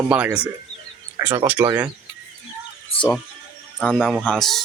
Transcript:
মারা গেছে, একসময় কষ্ট লাগে। সো আমার নাম হাঁস।